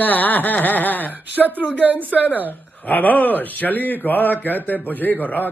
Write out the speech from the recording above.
Shatrughan Sinha. खामोश, चली को कहते बुझी को।